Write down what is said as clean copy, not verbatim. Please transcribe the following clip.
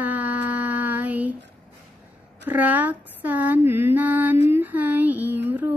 าย รักสั้นนั้นให้ร